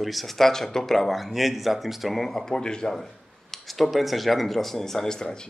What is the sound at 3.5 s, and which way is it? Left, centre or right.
Speech, centre.